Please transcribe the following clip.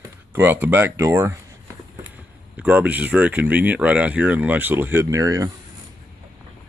Go out the back door. The garbage is very convenient right out here in a nice little hidden area.